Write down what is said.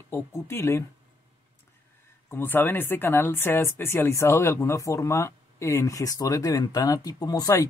o Qtile. Como saben, este canal se ha especializado de alguna forma en gestores de ventana tipo Mosaic.